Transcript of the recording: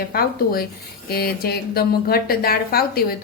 ફાવતું હોય કે જે એકદમ ઘટ્ટ દાળ ફાવતી હોય.